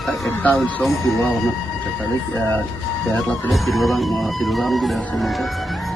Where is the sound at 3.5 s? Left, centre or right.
Centre.